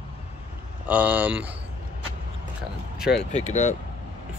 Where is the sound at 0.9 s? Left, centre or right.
Centre.